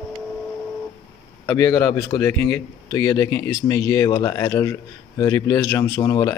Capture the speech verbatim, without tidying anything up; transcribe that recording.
अभी अगर आप इसको देखेंगे तो ये देखें, इसमें ये वाला error replace drum सोन वाला।